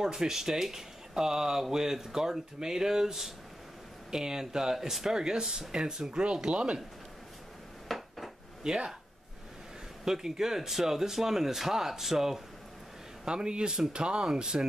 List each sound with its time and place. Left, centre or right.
0.0 s speech: centre
6.2 s speech: right
7.9 s dishes: centre
8.6 s speech: centre
10.0 s speech: centre
13.2 s speech: right